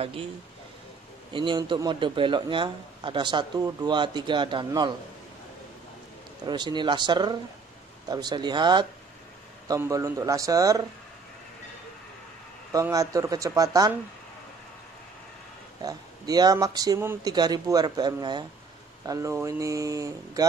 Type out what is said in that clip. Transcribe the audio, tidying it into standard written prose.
Lagi. Ini untuk mode beloknya ada 1, 2, 3, dan 0. Terus ini laser, kita bisa lihat tombol untuk laser, pengatur kecepatan ya, dia maksimum 3000 RPM-nya ya. Lalu ini.